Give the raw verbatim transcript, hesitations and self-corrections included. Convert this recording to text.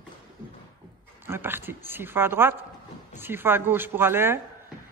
On est parti. Six fois à droite, six fois à gauche pour aller.